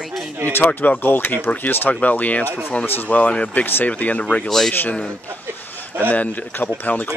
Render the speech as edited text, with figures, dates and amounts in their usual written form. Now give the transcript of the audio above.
Great game. You talked about goalkeeper. Can you just talk about Leanne's performance as well? I mean, a big save at the end of regulation, and then a couple penalty